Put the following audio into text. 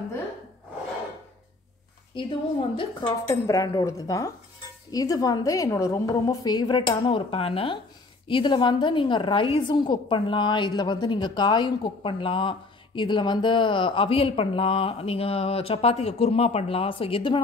இதுவும் வந்து கிராஃப்டன் பிராண்டோடது தான். இது வந்து என்னோடய ரொம்ப ரொம்ப ஃபேவரட்டான ஒரு பேனு. இதில் வந்து நீங்கள் ரைஸும் குக் பண்ணலாம், இதில் வந்து நீங்கள் காயும் குக் பண்ணலாம், இதில் வந்து அவியல் பண்ணலாம், நீங்கள் சப்பாத்திக்கு குருமா பண்ணலாம். ஸோ எது வேணாலும்.